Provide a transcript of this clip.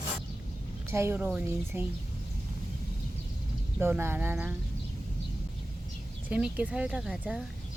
자유로운 인생. 너나 나나 재밌게 살다 가자.